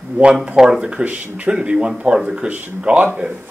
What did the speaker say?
One part of the Christian Trinity, one part of the Christian Godhead.